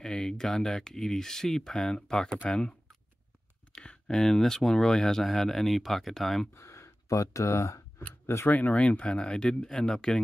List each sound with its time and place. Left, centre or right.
0.0 s speech: centre
2.5 s computer keyboard: centre
3.7 s a sound: centre
4.2 s speech: centre
6.5 s speech: left
8.5 s speech: left